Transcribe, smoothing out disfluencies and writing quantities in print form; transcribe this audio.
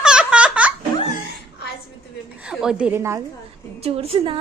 आज मैं तुम्हें अपनी ओ तेरे नाल जोर सुना।